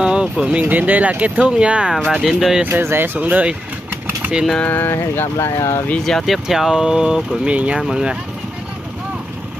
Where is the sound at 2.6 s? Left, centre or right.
Right.